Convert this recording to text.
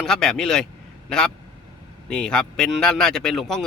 ครับแบบนี้เลยนะครับ นี่ครับเป็นด้านหน้าจะเป็นหลวงพ่อเงิน